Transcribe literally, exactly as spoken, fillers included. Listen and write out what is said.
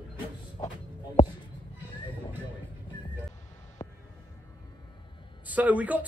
So we got